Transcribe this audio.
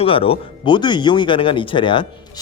추가로 모두 이용이 가능한 이 차량.